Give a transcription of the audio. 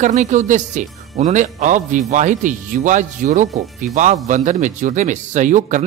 करने के उद्देश्य से उन्होंने अविवाहित युवा जोड़ों को विवाह बंधन में जुड़ने में सहयोग करने।